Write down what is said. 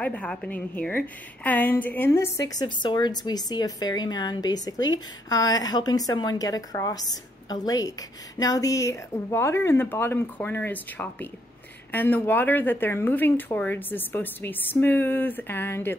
Happening here. And in the Six of Swords, we see a ferryman basically helping someone get across a lake. Now the water in the bottom corner is choppy, and the water that they're moving towards is supposed to be smooth and it